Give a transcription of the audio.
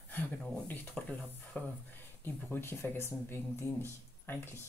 Ja, genau, und ich Trottel habe die Brötchen vergessen, wegen denen ich eigentlich